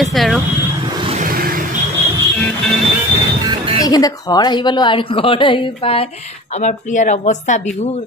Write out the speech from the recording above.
আছে আৰু এইখিনিতে ঘৰ আহি পালোঁ আৰু ঘৰ আহি পাই আমাৰ প্ৰিয়াৰ অৱস্থা বিহুৰ।